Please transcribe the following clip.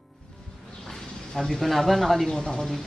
Sabi ko na ba, nakalimutan ko dito.